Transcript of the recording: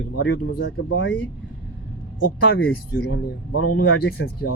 Arıyordum özellikle bayi. Octavia istiyorum, hani bana onu verecekseniz kiralık.